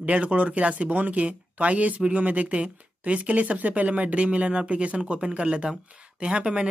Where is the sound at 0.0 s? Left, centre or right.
Right.